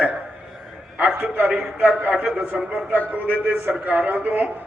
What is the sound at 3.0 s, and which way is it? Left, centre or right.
A man's voice, right.